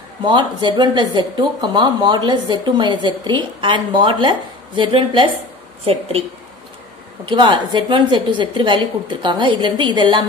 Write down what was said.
Mod z1 plus z2 comma modulus z2 minus z3 and modulus z1 plus z3. ஓகேவா? Z1, Z2, Z3 value கொடுத்துருக்காங்க. இதுல இருந்து இதெல்லாமே.